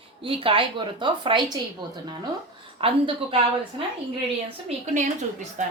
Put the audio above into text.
ఈ కాయగూరతో ఫ్రై చేయబోతున్నాను. అందుకు కావలసిన ఇంగ్రీడియంట్స్ మీకు నేను చూపిస్తాను.